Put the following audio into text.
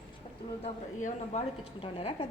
ఏమన్నా బాడీకి ఇచ్చుకుంటున్నారా?